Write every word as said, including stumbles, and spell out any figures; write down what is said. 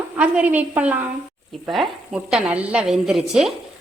அது வரை வெயிட் பண்ணலாம். இப்போ முட்டை நல்லா வெந்துருச்சு.